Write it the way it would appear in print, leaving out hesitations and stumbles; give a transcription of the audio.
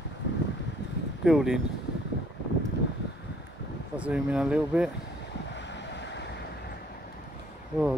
Building. I'll zoom in a little bit. Oh,